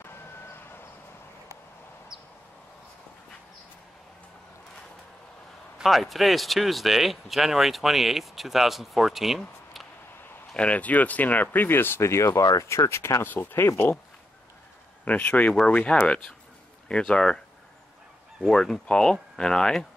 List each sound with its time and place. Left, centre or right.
5.8 s speech: centre
10.5 s speech: left
13.3 s speech: left
15.0 s speech: left
18.5 s speech: centre